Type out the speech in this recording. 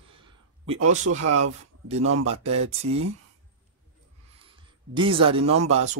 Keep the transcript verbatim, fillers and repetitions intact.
We also have the number thirty. These are the numbers.